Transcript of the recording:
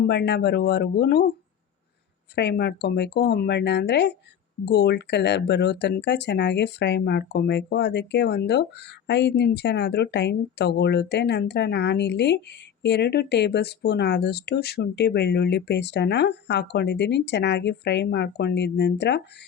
ಹೊಂಬಣ್ಣ ಬರುವವರೆಗೂ ಫ್ರೈ ಮಾಡ್ಕೊಬೇಕು. ಹೊಂಬಣ್ಣ ಅಂದರೆ ಗೋಲ್ಡ್ ಕಲರ್ ಬರೋ ತನಕ ಚೆನ್ನಾಗಿ ಫ್ರೈ ಮಾಡ್ಕೊಬೇಕು. ಅದಕ್ಕೆ ಒಂದು 5 ನಿಮಿಷನಾದರೂ ಟೈಮ್ ತಗೊಳ್ಳುತ್ತೆ. ನಂತರ ನಾನಿಲ್ಲಿ 2 ಟೇಬಲ್ ಸ್ಪೂನ್ ಆದಷ್ಟು ಶುಂಠಿ ಬೆಳ್ಳುಳ್ಳಿ ಪೇಸ್ಟನ್ನು ಹಾಕ್ಕೊಂಡಿದ್ದೀನಿ. ಚೆನ್ನಾಗಿ ಫ್ರೈ ಮಾಡ್ಕೊಂಡಿದ ನಂತರ.